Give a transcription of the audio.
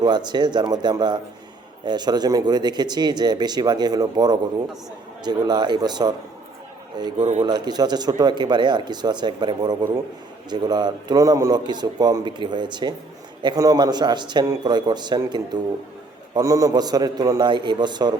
আছে, যার মধ্যে আমরা সরজমিন ঘুরে দেখেছি যে বেশিরভাগই হলো বড় গরু, যেগুলা এবছর এই গরুগুলা কিছু আছে ছোট একেবারে, আর কিছু আছে একবারে বড় গরু, যেগুলা তুলনামূলক কিছু কম বিক্রি হয়েছে। এখনও মানুষ আসছেন, ক্রয় করছেন, কিন্তু অন্যান্য বছরের তুলনায় এবছর।